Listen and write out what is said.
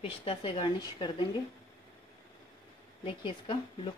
पिस्ता से गार्निश कर देंगे। देखिए इसका लुक।